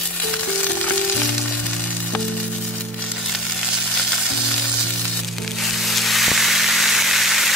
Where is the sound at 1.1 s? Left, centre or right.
Centre.